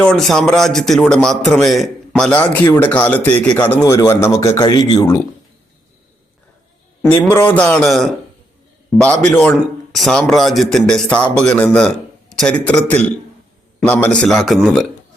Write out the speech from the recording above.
സാമ്രാജ്യത്തിലൂടെ മാത്രമേ മലാഖിയുടെ കാലത്തേക്ക് കടന്നു വരുവാൻ നമുക്ക് കഴിയുകയുള്ളൂ. നിമ്രോദാണ് ബാബിലോൺ സാമ്രാജ്യത്തിന്റെ സ്ഥാപകനെന്ന് ചരിത്രത്തിൽ നാം മനസ്സിലാക്കുന്നത്.